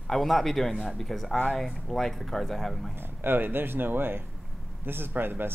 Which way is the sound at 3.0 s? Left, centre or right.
Right.